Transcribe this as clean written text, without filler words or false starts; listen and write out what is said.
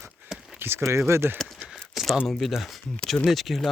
Якісь краєвиди. Стану біля чорнички гляну.